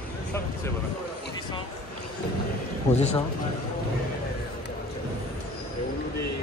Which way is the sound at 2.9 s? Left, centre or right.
Left.